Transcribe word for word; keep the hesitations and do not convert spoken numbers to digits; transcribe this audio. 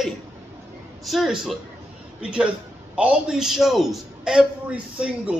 Seriously. Because all these shows, every single